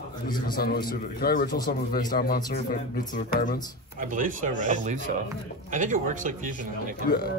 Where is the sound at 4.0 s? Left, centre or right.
Right.